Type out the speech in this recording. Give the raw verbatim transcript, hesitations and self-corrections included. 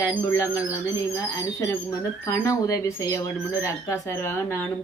அன்புள்ளங்கள் வந்து நீங்கள் அனுஷனுக்கு வந்து பண உதவி செய்ய வேணும்னு ஒரு அக்கா சார்பாக நானும்.